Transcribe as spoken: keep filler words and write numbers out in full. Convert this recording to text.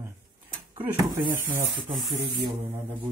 Крышку, конечно, я потом переделаю, надо будет.